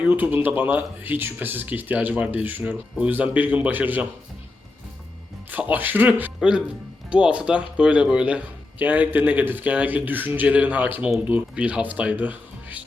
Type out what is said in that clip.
YouTube'un da bana hiç şüphesiz ki ihtiyacı var diye düşünüyorum. O yüzden bir gün başaracağım. Aşırı öyle bu hafta böyle böyle genellikle negatif, genellikle düşüncelerin hakim olduğu bir haftaydı.